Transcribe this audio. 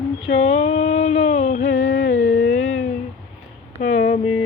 চলো হে, আমি।